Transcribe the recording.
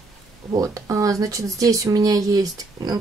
Вот, значит, здесь у меня есть